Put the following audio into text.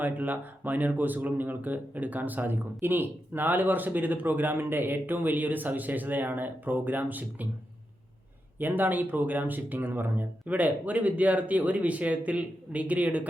ആയിട്ടുള്ള മൈനർ കോഴ്സുകളും നിങ്ങൾക്ക് എടുക്കാൻ സാധിക്കും. ഇനി 4 വർഷ ബിരുദ പ്രോഗ്രാമിന്റെ ഏറ്റവും വലിയൊരു സവിശേഷതയാണ് പ്രോഗ്രാം ഷിഫ്റ്റിംഗ്. എന്താണ് ഈ പ്രോഗ്രാം ഷിഫ്റ്റിംഗ് എന്ന് പറഞ്ഞാൽ? ഇവിടെ ഒരു വിദ്യാർത്ഥി ഒരു വിഷയത്തിൽ ഡിഗ്രി എടുക്കാൻ